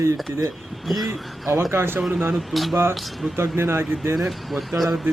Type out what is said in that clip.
ಇಟ್ಟಿದೆ. ಈ ಅವಕಾಶವನ್ನು ನಾನು ತುಂಬಾ ಕೃತಜ್ಞನಾಗಿದ್ದೇನೆ. ಒತ್ತಡದಿಂದ.